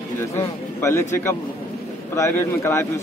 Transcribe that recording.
जैसे पहले checkup private में कराए, फिर।